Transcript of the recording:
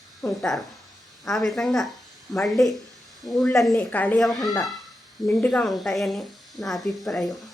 ఉంటారు. ఆ విధంగా మళ్ళీ ఊళ్ళన్నీ ఖాళీ అవ్వకుండా నిండుగా ఉంటాయని నా అభిప్రాయం.